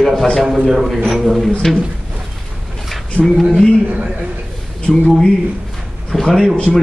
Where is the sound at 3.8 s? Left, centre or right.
Right.